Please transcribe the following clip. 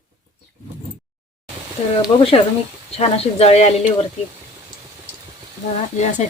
तर बघू शकता तुम्ही, छान अशी जाळी आलेली वरती. बघा, या साईड.